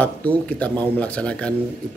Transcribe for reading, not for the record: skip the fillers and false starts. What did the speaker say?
Waktu kita mau melaksanakan.